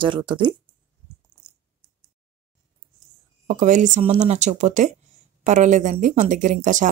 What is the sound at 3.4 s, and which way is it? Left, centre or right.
Speech, right.